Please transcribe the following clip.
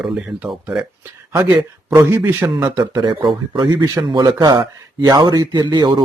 ಅಲ್ಲಿ ಹೇಳ್ತಾ ಹೋಗ್ತಾರೆ. ಹಾಗೆ ಪ್ರೊಹಿಬಿಷನ್ ನ ತರ್ತಾರೆ. ಪ್ರೊಹಿಬಿಷನ್ ಮೂಲಕ ಯಾವ ರೀತಿಯಲ್ಲಿ ಅವರು.